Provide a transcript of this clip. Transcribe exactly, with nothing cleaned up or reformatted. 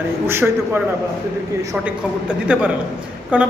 উৎসাহিত করে না বা আপনাদেরকে সঠিক খবরটা দিতে পারে না, কারণ।